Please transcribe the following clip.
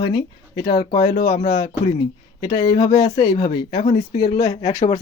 হয়নি, এটার কয়েলও আমরা খুলিনি, এটা এইভাবে আছে এইভাবেই। এখন স্পিকারগুলো 100%